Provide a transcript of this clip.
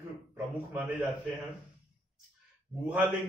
प्रमुख माने जाते हैं। गुहालेख।